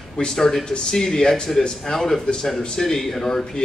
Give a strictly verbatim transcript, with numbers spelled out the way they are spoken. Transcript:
We started to see the exodus out of the center city and R P.